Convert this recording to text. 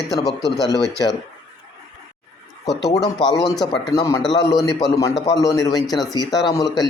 ఎత్తున భక్తులు తరలివచ్చారు. కొత్తగూడెం, పాల్వంచ పట్టణం మండలాల్లోని పలు మండపాల్లో నిర్వహించిన సీతారాముల.